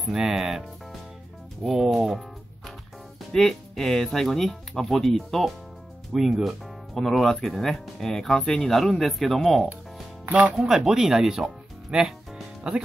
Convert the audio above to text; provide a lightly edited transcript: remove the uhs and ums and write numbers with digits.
ね。おー。で、最後に、ボディとウィング、このローラーつけてね、完成になるんですけども、まあ、今回ボディないでしょ。ね。なぜか。